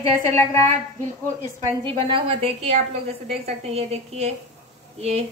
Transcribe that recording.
जैसे लग रहा है बिल्कुल स्पंजी बना हुआ। देखिए आप लोग जैसे देख सकते हैं, ये देखिए ये।